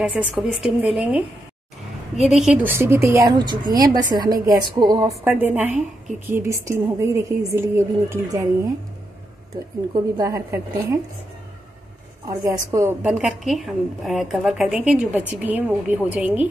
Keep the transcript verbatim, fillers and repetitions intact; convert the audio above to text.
ऐसे इसको भी स्टीम दे लेंगे। ये देखिए दूसरी भी तैयार हो चुकी है। बस हमें गैस को ऑफ कर देना है क्योंकि ये भी स्टीम हो गई। देखिए इजीली ये भी निकली जा रही है। तो इनको भी बाहर करते हैं और गैस को बंद करके हम कवर कर देंगे। जो बची भी हैं वो भी हो जाएंगी।